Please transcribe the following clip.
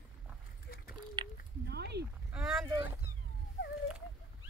Nei.